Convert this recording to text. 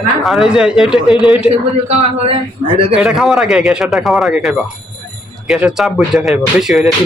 আর এই যে এটা খাওয়ার আগে, গ্যাসেরটা খাওয়ার আগে খাইবা, গ্যাসের চাপ বুঝে খাইবা, বেশি হইলে।